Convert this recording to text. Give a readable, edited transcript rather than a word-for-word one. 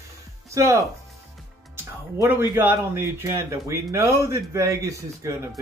So, what do we got on the agenda? We know that Vegas is going to